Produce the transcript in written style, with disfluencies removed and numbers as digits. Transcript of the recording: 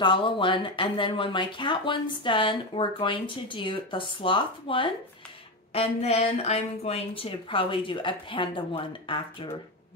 One, and then when my cat one's done, we're going to do the sloth one, and then I'm going to probably do a panda one after.